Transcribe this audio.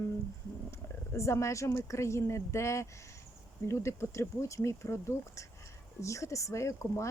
за межами країни, де люди потребують мій продукт, їхати своєю командою.